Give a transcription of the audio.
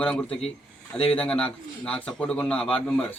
గుర్తుకి, అదేవిధంగా నాకు సపోర్ట్గా ఉన్న వార్డు మెంబర్.